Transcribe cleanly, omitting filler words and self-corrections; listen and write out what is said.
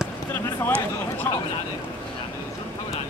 لسه واقف. حاول عليه، يعني حاول عليه.